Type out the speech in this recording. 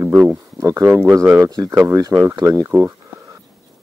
Był okrągłe zero, kilka wyjść małych kleników.